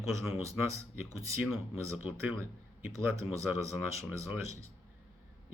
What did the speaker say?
Кожному з нас, яку ціну ми заплатили і платимо зараз за нашу незалежність.